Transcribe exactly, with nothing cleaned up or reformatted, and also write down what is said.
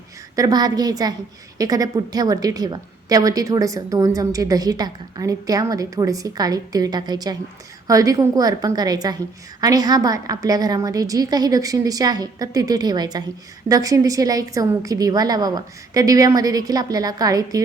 तर भात घ्यायचा आहे, एखाद्या पुठ्ठ्यावरती ठेवा, त्यावरती थोडंसं दोन चमचे दही टाका आणि त्यामध्ये थोडेसे काळे तीळ टाकायचे आहे. हळदी कुंकू अर्पण करायचं आहे आणि हा भात आपल्या घरामध्ये जी काही दक्षिण दिशा आहे तर तिथे ठेवायचा आहे. दक्षिण दिशेला एक चौमुखी दिवा लावावा, त्या दिव्यामध्ये देखील आपल्याला काळे तीळ.